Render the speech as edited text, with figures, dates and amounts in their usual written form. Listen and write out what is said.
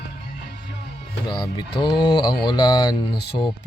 Grabe to, ang ulan. Super.